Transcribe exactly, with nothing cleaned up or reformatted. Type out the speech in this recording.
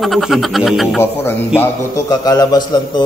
Oo, siyempre. Nova four, ang bago to, kakalabas lang to.